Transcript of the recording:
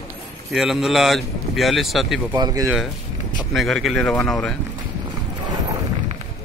ये अल्हम्दुलिल्लाह आज 42 साथी भोपाल के जो है अपने घर के लिए रवाना हो रहे हैं।